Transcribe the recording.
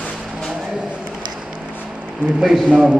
We place now.